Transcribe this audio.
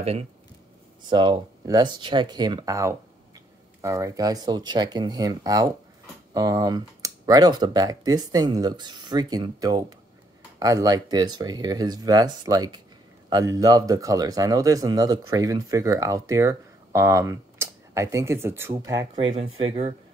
So let's check him out. Alright guys, so checking him out. Right off the back, this thing looks freaking dope. I like this right here. His vest, like, I love the colors. I know there's another Kraven figure out there. I think it's a 2-pack Kraven figure.